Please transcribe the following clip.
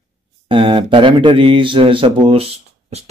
Parameter is suppose